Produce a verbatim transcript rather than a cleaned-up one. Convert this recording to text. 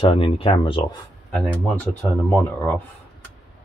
Turning the cameras off, and then once I turn the monitor off,